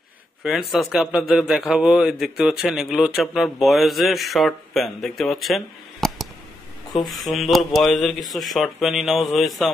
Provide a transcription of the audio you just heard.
Friends, আজকে আপনাদের দেখাবো, দেখতে পাচ্ছেন এগুলো হচ্ছে আপনার বয়েজের শর্ট প্যান্ট। দেখতে পাচ্ছেন খুব সুন্দর বয়েজের কিছু short pant in-house হয়েছে।